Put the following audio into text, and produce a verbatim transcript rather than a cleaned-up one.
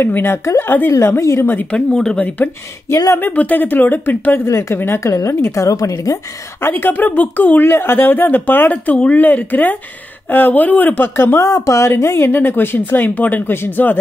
வினாக்கள், அது இல்லாமல் இரு மதிப்பெண், மூன்று மதிப்பெண் எல்லாமே புத்தகத்திலோட பின்பக்கத்தில் இருக்க வினாக்கள் எல்லாம் நீங்கள் தரவு பண்ணிடுங்க. அதுக்கப்புறம் புக்கு உள்ளே, அதாவது அந்த பாடத்து உள்ளே இருக்கிற ஒரு ஒரு பக்கமாக பாருங்கள், என்னென்ன கொஷின்ஸ்லாம் இம்பார்ட்டன்ட் கொஷின்ஸோ அதை.